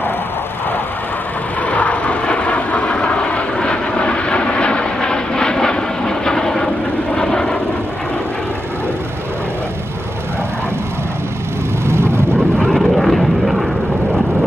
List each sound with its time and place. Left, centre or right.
1.7 s vehicle: left
11.8 s vehicle: right
12.5 s vehicle: centre
12.8 s vehicle: centre